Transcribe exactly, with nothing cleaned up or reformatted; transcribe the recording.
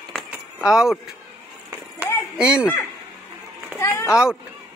Out, in, out.